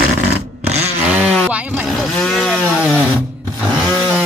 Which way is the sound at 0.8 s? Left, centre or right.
Centre.